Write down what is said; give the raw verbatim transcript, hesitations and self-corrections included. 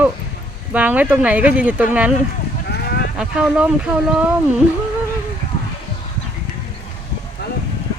วางไว้ตรงไหนก็ยืนอยู่ตรงนั้น อ่ะเข้าร่มเข้าร่ม